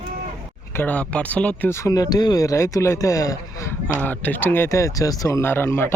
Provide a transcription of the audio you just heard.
ఇక్కడ పర్సలో తీసుకునేటి రైతులు అయితే టెస్టింగ్ అయితే చేస్తూ ఉన్నారనమాట.